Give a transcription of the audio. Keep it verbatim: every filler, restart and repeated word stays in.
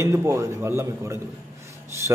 போவதில்லை, வல்லமை குறைந்து.